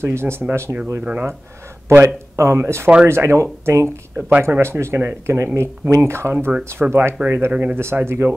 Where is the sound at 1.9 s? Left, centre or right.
Right.